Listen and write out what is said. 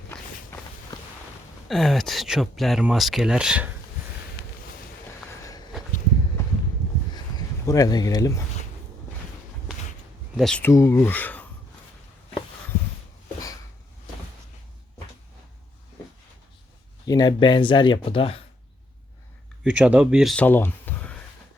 Evet, çöpler, maskeler. Buraya da girelim. Destur. Yine benzer yapıda 3 oda bir salon.